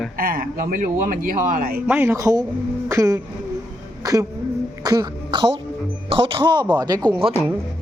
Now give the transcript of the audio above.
เราไม่รู้ว่ามันยี่ห้ออะไร ไม่แล้วเขาคือเขาชอบเหรอเจ๊กรุงเขาถึง